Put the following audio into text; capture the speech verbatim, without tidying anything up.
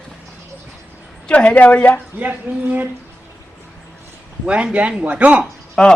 ચો હેડ્યા વળિયા? એક મિનિટ, વહેન બેન બોધો. હા.